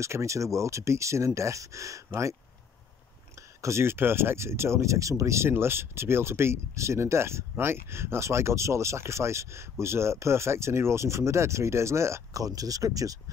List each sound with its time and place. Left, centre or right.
0.0 s speech: right
3.3 s speech: right
12.4 s speech: right